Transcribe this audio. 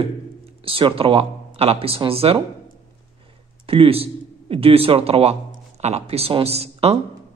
Sur 3 à la puissance 0 plus 2 sur 3 à la puissance 1.